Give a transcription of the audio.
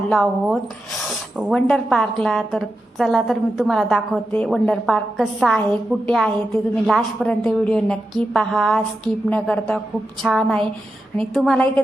आलो आहोत वंडर पार्कला. तर चला तर मी तुम्हाला दाखवते वंडर पार्क कसं आहे, कुठे आहे ते. तुम्ही लास्टपर्यंत व्हिडिओ नक्की पहा, स्किप न करता. खूप छान आहे आणि तुम्हालाही.